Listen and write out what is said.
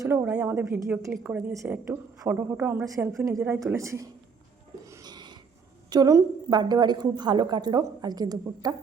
ছিল, ওরাই আমাদের ভিডিও ক্লিক করে দিয়েছে, একটু ফটো ফটো আমরা সেলফি নিজেরাই তুলেছি। চলুন, বার্থডে বাড়ি খুব ভালো কাটলো আজকে দুপুরটা।